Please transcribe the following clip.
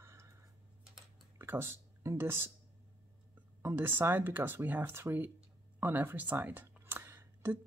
Because on this side, because we have 3 on every side. The